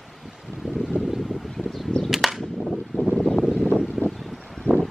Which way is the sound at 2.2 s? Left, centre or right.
Centre.